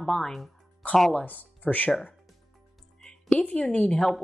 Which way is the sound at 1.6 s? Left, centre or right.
Left.